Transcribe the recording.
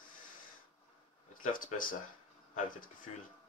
Jetzt läuft's besser, habe ich das Gefühl.